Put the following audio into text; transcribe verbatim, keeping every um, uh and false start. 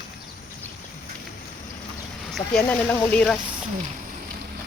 Sakyan na lang muliras.